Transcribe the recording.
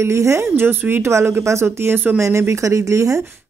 ली है जो स्वीट वालों के पास होती है, सो मैंने भी खरीद ली है।